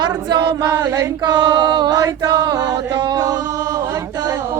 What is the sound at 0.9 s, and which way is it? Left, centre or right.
Female singing, right.